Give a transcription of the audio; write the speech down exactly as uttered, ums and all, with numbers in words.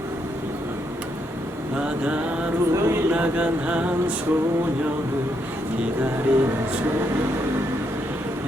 바다로 나간 한 소년을 기다리는 소년.